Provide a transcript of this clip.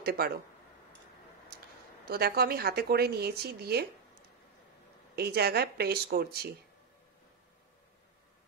পারো। তো দেখো আমি হাতে করে নিয়েছি, দিয়ে এই জায়গায় প্রেস করছি।